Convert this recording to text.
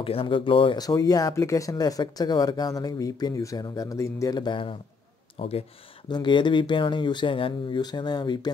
Okay, നമുക്ക് glow. So ഈ ആപ്ലിക്കേഷനിലെ effects ഒക്കെ വർക്ക് ആവുന്നുണ്ടെങ്കിൽ VPN use ചെയ്യണം, കാരണം ഇത് ഇന്ത്യയിലെ ബാനാണ്. ഓക്കെ, അപ്പോൾ നിങ്ങൾക്ക് ഏത് VPN വേണമെങ്കിൽ യൂസ് ചെയ്യാം. ഞാൻ യൂസ് ചെയ്യുന്ന VPN.